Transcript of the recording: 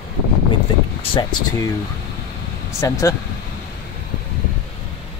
With the set to center.